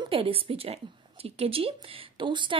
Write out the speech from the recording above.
Terrace पे जाएं, ठीक है जी। तो उस टाइम।